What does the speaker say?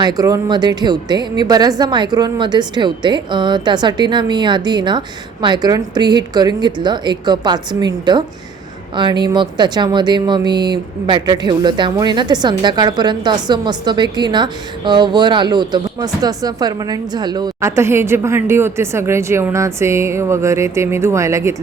मायक्रोवनमध्ये ठेवते. मी बऱ्याचदा मायक्रोवनमध्येच ठेवते. त्यासाठी ना मी आधी ना मायक्रोवन प्रीहीट करून घेतलं एक 5 मिनटं आणि मग त्याच्यामध्ये मग मी बॅटर ठेवलं. त्यामुळे ना ते संध्याकाळपर्यंत असं मस्तपैकी ना वर आलं होतं, मस्त असं परमनंट झालं होतं. आता हे जे भांडी होते सगळे जेवणाचे वगैरे ते मी धुवायला घेतले.